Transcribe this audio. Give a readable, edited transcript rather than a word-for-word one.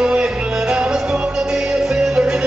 England. I was born to be a fiddler in